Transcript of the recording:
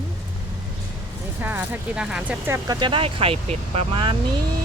นี่ค่ะ ถ้ากินอาหารแซ่บๆก็จะได้ไข่เป็ดประมาณนี้